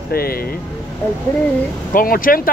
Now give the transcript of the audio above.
Sí. El tri. Con 80